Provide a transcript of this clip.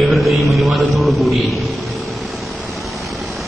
ഏവരുടെയും അനുവാദത്തോടു കൂടി.